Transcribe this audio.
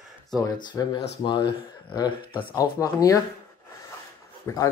So, jetzt werden wir erstmal das aufmachen hier. Mit